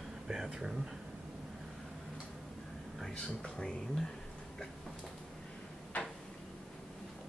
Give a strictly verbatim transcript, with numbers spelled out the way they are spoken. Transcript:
Bathroom. Nice and clean.